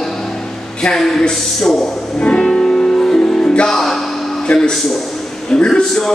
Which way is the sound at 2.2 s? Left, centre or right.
Centre.